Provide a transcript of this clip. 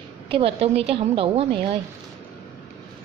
Cái bịch tôi nghĩ chắc không đủ quá mày ơi.